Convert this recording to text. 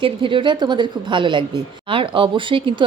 আজকের ভিডিওটা তোমাদের খুব ভালো লাগবে। আর অবশ্যই কিন্তু।